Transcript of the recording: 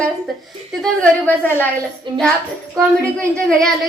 असतं, तिथंच घरी बसायला लागलं. कॉमेडी क्वीनच्या घरी आलो.